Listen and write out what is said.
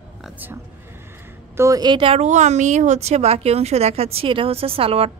আচ্ছা, তো এটারও আমি হচ্ছে বাকি অংশ দেখাচ্ছি। এটা হচ্ছে সালোয়ারটা।